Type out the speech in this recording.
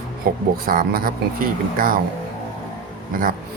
6บวก3นะครับคงที่เป็น9นะครับ